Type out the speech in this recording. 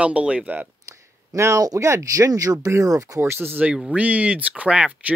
Don't believe that. Now, we got ginger beer, of course. This is a Reed's Craft.